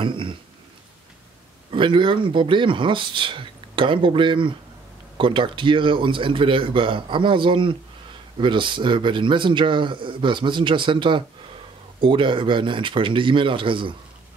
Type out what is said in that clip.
Wenn du irgendein Problem hast, kein Problem, kontaktiere uns entweder über Amazon, über den Messenger, über das Messenger Center oder über eine entsprechende E-Mail-Adresse.